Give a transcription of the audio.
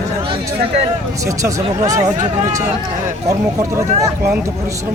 স্বেচ্ছাসেবকরা সাহায্য করেছেন, কর্মকর্তারা তো অক্লান্ত পরিশ্রম।